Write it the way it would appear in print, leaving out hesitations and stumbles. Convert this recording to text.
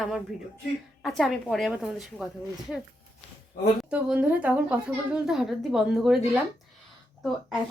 আমার ভিডিও। আচ্ছা, আমি পরে আবার তোমাদের সঙ্গে কথা বলছি, হ্যাঁ। তো বন্ধুরা, তখন কথা বলতে বলতে হঠাৎ বন্ধ করে দিলাম। তো।